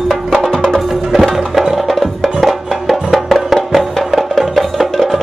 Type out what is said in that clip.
(no speech)